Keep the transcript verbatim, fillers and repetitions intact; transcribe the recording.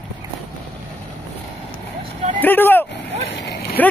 Three to go. Three.